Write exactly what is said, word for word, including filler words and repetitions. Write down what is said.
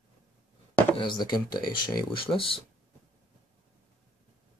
Ez nekem teljesen jó is lesz.